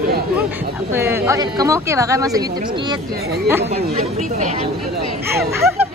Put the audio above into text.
Tak apa. Oh, kamu okey bah kan masuk YouTube sikit je. Unprepared, unprepared.